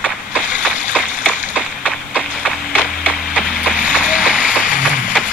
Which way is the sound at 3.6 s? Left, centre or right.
Right.